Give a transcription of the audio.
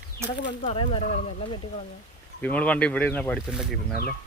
ഇവിടൊക്കെ വന്ന് നിറയെ മരം വരുന്നു, എല്ലാം വെട്ടിക്കളഞ്ഞു. നമ്മൾ പണ്ട് ഇവിടെ ഇരുന്ന പഠിച്ചിട്ടൊക്കെ ഇരുന്നല്ലേ?